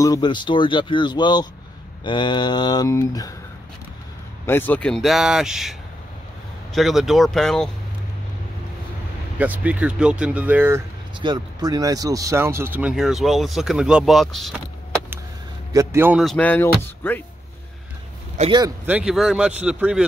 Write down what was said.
A little bit of storage up here as well, and nice looking dash. Check out the door panel. Got speakers built into there. It's got a pretty nice little sound system in here as well. Let's look in the glove box. Got the owner's manuals. Great. Again, thank you very much to the previous